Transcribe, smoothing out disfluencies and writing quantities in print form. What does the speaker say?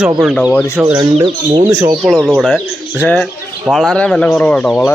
ഷോപ്പുണ്ടാവും. ഒരു ഷോപ്പ്, 2, 3 ഷോപ്പുകളുള്ളൂ ഇവിടെ. പക്ഷേ വളരെ വില കുറവാട്ടോ.